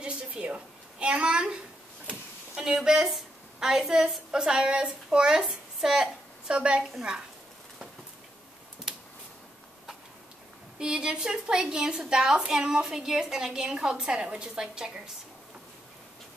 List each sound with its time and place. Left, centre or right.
0.0 s a woman's voice: right
10.8 s a woman's voice: centre